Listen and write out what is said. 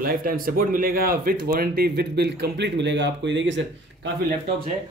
Life time support मिलेगा, with warranty with bill complete मिलेगा आपको। ये देखिए सर, काफ़ी लैपटॉप्स है।